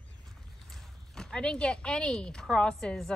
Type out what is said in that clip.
I didn't get any crosses.